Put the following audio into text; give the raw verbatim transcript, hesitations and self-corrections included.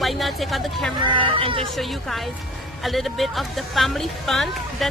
Why not take out the camera and just show you guys a little bit of the family fun that